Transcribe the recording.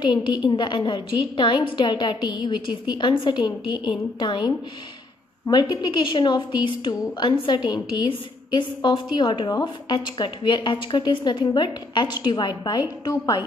Uncertainty in the energy times delta t, which is the uncertainty in time. Multiplication of these two uncertainties is of the order of h cut, where h cut is nothing but h divided by 2 pi.